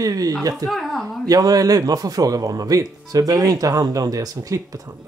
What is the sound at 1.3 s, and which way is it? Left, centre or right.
Speech, right.